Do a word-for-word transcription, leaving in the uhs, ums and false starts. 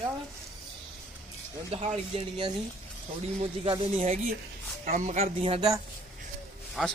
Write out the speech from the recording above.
ہن دہاڑی دینی آ سی، تھوڑی موٹی گل نہیں ہیگی، کم کردی ساڈا۔